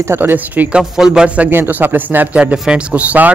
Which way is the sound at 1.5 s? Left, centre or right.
Right.